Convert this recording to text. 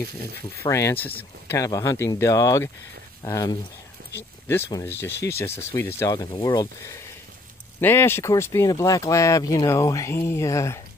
From France. It's kind of a hunting dog. This one is just, she's just the sweetest dog in the world. Nash, of course, being a black lab, you know, he